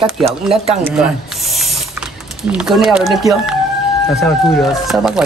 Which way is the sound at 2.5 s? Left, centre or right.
Centre.